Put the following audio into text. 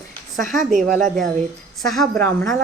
6 देवाला द्यावेत, 6 ब्राह्मणाला.